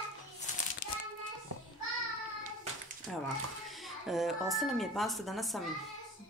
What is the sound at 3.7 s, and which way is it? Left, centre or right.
Speech, centre.